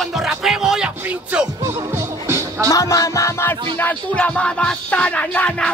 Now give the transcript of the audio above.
Cuando rapeo voy a pincho. Mamá, mamá, al final tú la mamas, nana.